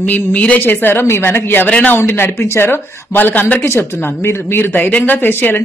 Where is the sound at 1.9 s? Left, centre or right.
Left.